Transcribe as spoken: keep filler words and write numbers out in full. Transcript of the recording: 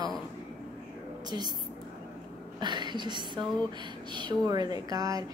Just, just so sure that God